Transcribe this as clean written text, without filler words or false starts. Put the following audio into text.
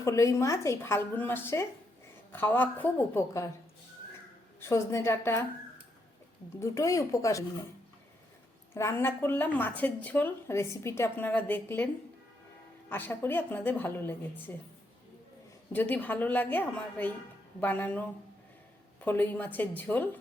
ফলই মাছ এই ফাল্গুন মাসে খাওয়া খুব উপকার। সজনে ডাঁটা দুটোই উপকার। রান্না করলাম মাছের ঝোল, রেসিপিটা আপনারা দেখলেন, আশা করি আপনাদের ভালো লেগেছে। যদি ভালো লাগে আমার এই বানানো ফলই মাছের ঝোল।